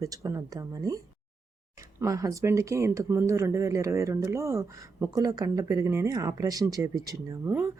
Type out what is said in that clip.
చూపించుకొని వద్దామని. మా హస్బెండ్కి ఇంతకుముందు 2022లో ముక్కులో కండ పెరిగినాయని ఆపరేషన్ చేయించున్నాము.